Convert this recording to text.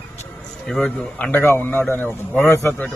ఈరోజు అండగా ఉన్నాడు అనే ఒక భరోసాతోటి.